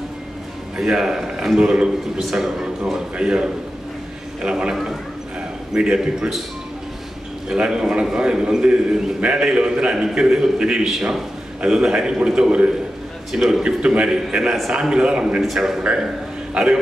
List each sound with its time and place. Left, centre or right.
0.7 s a man's voice: centre
7.4 s a man's voice: centre
13.3 s a man's voice: centre
15.4 s a man's voice: centre